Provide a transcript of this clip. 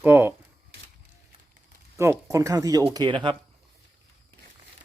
ก็ค่อนข้างที่จะโอเคนะครับ